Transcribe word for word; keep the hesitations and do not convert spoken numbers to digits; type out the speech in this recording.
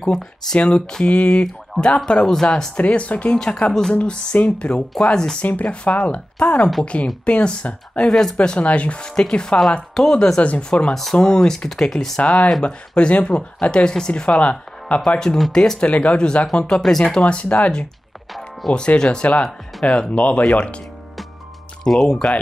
Sendo que dá para usar as três, só que a gente acaba usando sempre ou quase sempre a fala. Para um pouquinho, pensa. Ao invés do personagem ter que falar todas as informações que tu quer que ele saiba, por exemplo, até eu esqueci de falar, a parte de um texto é legal de usar quando tu apresenta uma cidade. Ou seja, sei lá, é Nova York, Long